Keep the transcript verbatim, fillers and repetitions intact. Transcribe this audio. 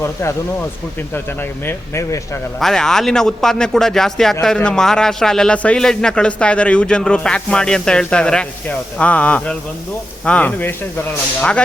ಬರುತ್ತೆ, ಅದನ್ನು ಹಸುಗಳು ತಿಂತಾರೆ ಚೆನ್ನಾಗಿ, ಮೇ ಮೇವು ವೇಸ್ಟ್ ಆಗಲ್ಲ. ಅದೇ ಹಾಲಿನ ಉತ್ಪಾದನೆ ಕೂಡ ಜಾಸ್ತಿ ಆಗ್ತಾ ಇದೆ. ನಮ್ಮ ಮಹಾರಾಷ್ಟ್ರ ಅಲ್ಲೆಲ್ಲ ಸೈಲೇಜ್ನ ಕಳಿಸ್ತಾ ಇದ್ದಾರೆ ಯುವ ಜನರು, ಪ್ಯಾಕ್ ಮಾಡಿ ಅಂತ ಹೇಳ್ತಾ ಇದ್ದಾರೆ. ಹೆಚ್ಚಿಗೆ ಆಗುತ್ತೆ. ಹಾ, ಹಾ. ಇದ್ರಲ್ಲಿ ಬಂದು ಹಾ. ಏನು ವೇಸ್ಟೇಜ್ ಬರಲ್ಲ ನಮ್ಗೆ. ಹಾಗಾಗಿ.